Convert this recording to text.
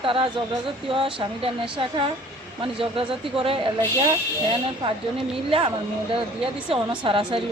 তারা ঝগড়াঝাটি হয়, স্বামীটা নেশা খা, মানে ঝগড়াঝাটি করে এলাকা এখানে পাঁচজনে মিললে আমার মেয়েটা দিয়ে দিছে, অন সারাসারি।